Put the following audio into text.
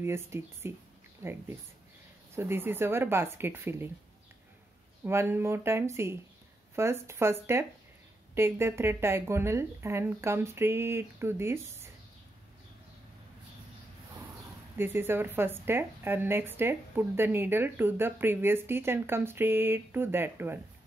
Stitch, see, like this. So this is our basket filling. One more time, see, first step, take the thread diagonal and come straight to this. This is our first step, and next step, put the needle to the previous stitch and come straight to that one.